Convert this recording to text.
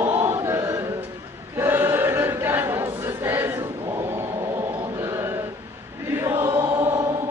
Que le canon se taise ou gronde, Luron.